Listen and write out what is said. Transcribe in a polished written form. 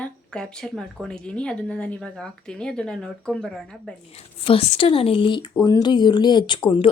Capture ಮಾಡ್ಕೊಂಡಿದ್ದೀನಿ. ಅದನ್ನು ನಾನು ಇವಾಗ ಹಾಕ್ತೀನಿ, ಅದನ್ನು ನೋಡ್ಕೊಂಬರೋಣ ಬನ್ನಿ. ಫಸ್ಟ್ ನಾನಿಲ್ಲಿ ಒಂದು ಈರುಳ್ಳಿ ಹಚ್ಕೊಂಡು.